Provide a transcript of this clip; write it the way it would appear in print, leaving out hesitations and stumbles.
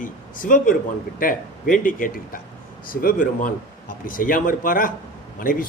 சிவபெருமான் கிட்ட வேண்டி கேட்டுக்கிட்டா. சிவபெருமான் அப்படி செய்யாம இருப்பாரா? மனைவி.